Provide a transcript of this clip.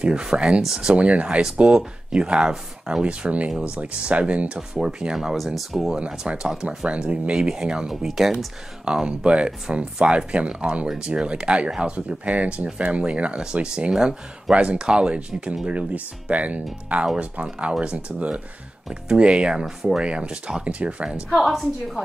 Your friends. So when you're in high school, you have, at least for me, it was like 7 to 4 p.m. I was in school, and that's when I talked to my friends, and we maybe hang out on the weekends. But from 5 p.m. and onwards, you're like at your house with your parents and your family. You're not necessarily seeing them. Whereas in college, you can literally spend hours upon hours into the like 3 a.m. or 4 a.m. just talking to your friends. How often do you call